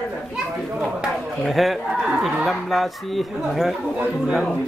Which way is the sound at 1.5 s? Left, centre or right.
Centre.